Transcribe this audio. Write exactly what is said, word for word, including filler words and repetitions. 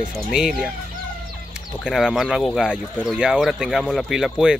Familia, porque nada más no hago gallo, pero ya ahora tengamos la pila puesta.